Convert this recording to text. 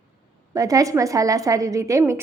બધા જ મસાલા સારી રીતે મિક્સ.